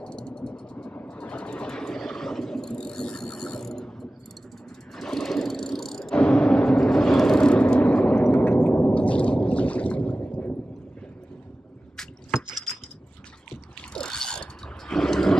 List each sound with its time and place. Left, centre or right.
0.0 s a sound: left
1.0 s vehicle: left; by 5.9 s centre
6.1 s a sound: left
6.9 s vehicle: centre; by 10.6 s left
12.0 s drip: centre
13.9 s mechanisms: centre
15.0 s roar: centre